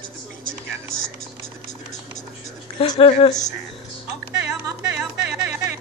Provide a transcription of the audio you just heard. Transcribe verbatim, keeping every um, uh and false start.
To the beach and gather to the, to the, to the, to the beach and gather sand. Okay, I'm okay, okay, okay, okay.